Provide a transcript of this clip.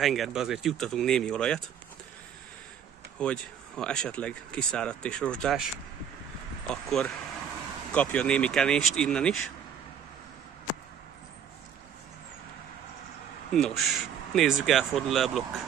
Hengerbe azért juttatunk némi olajat, hogy ha esetleg kiszáradt és rozsdás, akkor kapjon némi kenést innen is. Nos, nézzük, elfordul-e a blokk.